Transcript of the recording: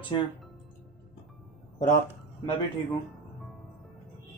अच्छे हैं। और आप? मैं भी ठीक हूँ।